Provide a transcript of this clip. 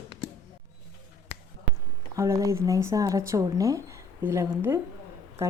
அவ்வளோதான். இது நைஸாக அரைச்ச உடனே இதில் வந்து.